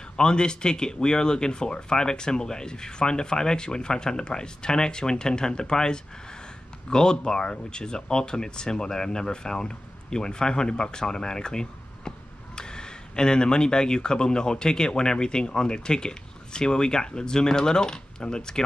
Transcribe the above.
On this ticket, we are looking for 5x symbol, guys. If you find a 5x, you win 5 times the prize. 10x, you win 10 times the prize. Gold bar, which is the ultimate symbol that I've never found, you win 500 bucks automatically. And then the money bag, you kaboom the whole ticket, win everything on the ticket. Let's see what we got. Let's zoom in a little and let's get